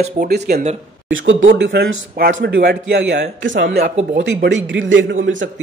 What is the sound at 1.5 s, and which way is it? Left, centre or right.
A man's voice, right.